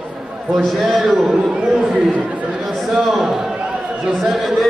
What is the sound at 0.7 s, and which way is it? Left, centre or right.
A man's voice, centre.